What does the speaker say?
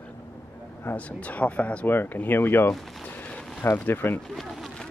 That's some tough ass work. And here we go. Have different.